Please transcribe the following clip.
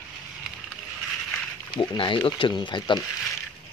Bụi này ước chừng phải tầm.